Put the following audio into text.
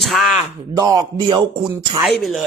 ชาดอกเดียวคุณใช้ไปเลย